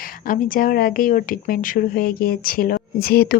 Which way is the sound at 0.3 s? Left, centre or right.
Left.